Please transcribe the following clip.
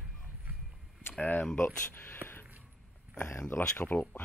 But the last couple